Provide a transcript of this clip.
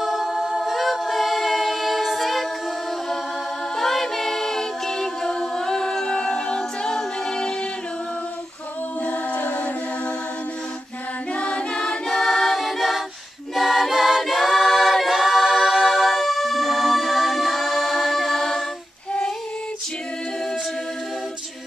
Who plays it cool by making the world a little colder? Na na na na na na na na na na na na na. Hey Jude.